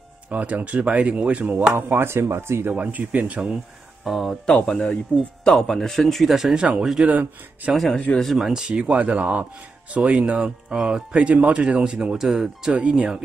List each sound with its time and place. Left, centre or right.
0.3 s speech: right
1.8 s speech: right
2.7 s speech: right
4.0 s speech: centre
4.6 s a man's voice: centre
6.5 s speech: centre
7.1 s speech: right
7.7 s speech: centre
8.4 s speech: centre
8.9 s speech: right; by 11.1 s centre
11.1 s speech: right